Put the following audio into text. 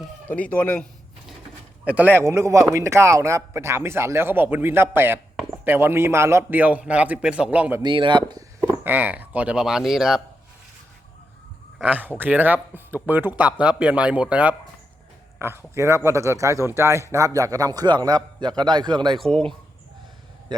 ตัวนี้ตัวหนึ่ง ไอ้ตอนแรกผมนึกว่าวิน9นะครับไปถามมิสันแล้วเขาบอกเป็นวินหน้า8แต่วันมีมาล็อตเดียวนะครับที่เป็นสองร่องแบบนี้นะครับ ก็จะประมาณนี้นะครับ อ่ะโอเคนะครับลูกปืนทุกตับนะครับเปลี่ยนใหม่หมดนะครับ อ่ะโอเคนะครับก็ถ้าเกิดใครสนใจนะครับ อยากจะทำเครื่องนะครับ อยากจะได้เครื่องได้โครง